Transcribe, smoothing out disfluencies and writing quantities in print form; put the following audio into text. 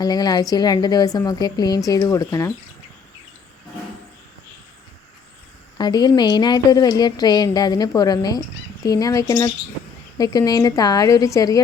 അല്ലെങ്കിൽ ആഴ്ചയിൽ 2 ദിവസമൊക്കെ ക്ലീൻ ചെയ്ത് കൊടുക്കണം. അടിയിൽ മെയിനായിട്ടൊരു വലിയ ട്രേ ഉണ്ട്. അതിന് പുറമെ തിന വെക്കുന്നതിന് താഴെ ഒരു ചെറിയ